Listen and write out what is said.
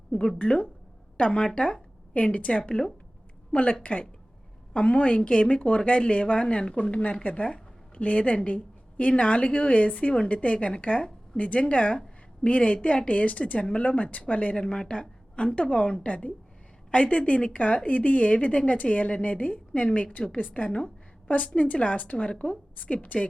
గుడ్లు, టమాటా, ఎండు చేపలు, ములక్కాయ. అమ్మో, ఇంకేమీ కూరగాయలు లేవా అని అనుకుంటున్నారు కదా. లేదండి, ఈ నాలుగు వేసి వండితే కనుక నిజంగా మీరైతే ఆ టేస్ట్ జన్మలో మర్చిపోలేరనమాట, అంత బాగుంటుంది. అయితే ఇది ఏ విధంగా చేయాలనేది నేను మీకు చూపిస్తాను. ఫస్ట్ నుంచి లాస్ట్ వరకు స్కిప్.